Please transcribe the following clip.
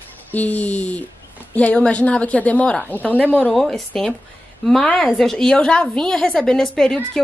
E aí eu imaginava que ia demorar. Então demorou esse tempo, mas eu já vinha recebendo nesse período que